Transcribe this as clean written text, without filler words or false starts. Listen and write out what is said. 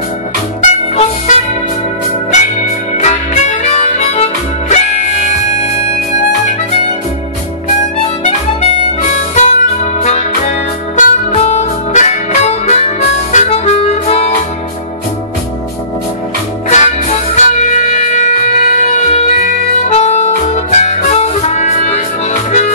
(no speech)